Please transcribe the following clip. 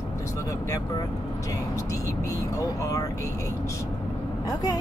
Just look up Deborah James, Deborah. Okay.